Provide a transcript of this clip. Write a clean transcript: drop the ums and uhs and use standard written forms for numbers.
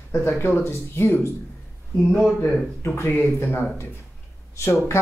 That archaeologists used in order to create the narrative. So.